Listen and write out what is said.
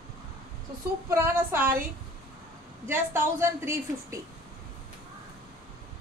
So சூப்பரான saree, just 1350.